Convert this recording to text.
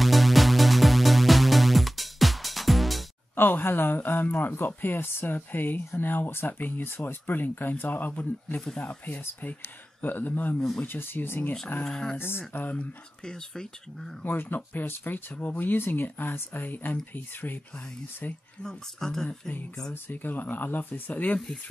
Oh, hello. Right, we've got PSP, and now what's that being used for? It's brilliant games. I wouldn't live without a PSP, but at the moment we're just using it as... Hat, PS Vita now. Well, it's not PS Vita. Well, we're using it as a MP3 player, you see. Amongst other things. There you go. So you go like that. I love this. So the MP3